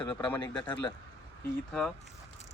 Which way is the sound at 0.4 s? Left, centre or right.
Centre.